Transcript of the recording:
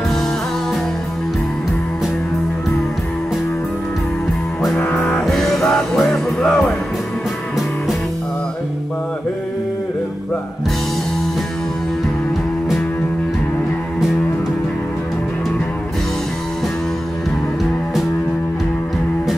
When I hear that whistle blowing, I hang my head and cry.